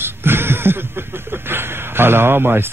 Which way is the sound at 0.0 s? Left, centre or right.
Right.